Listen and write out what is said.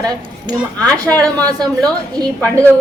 మేము ఆషాఢ మాసంలో ఈ పండుగ.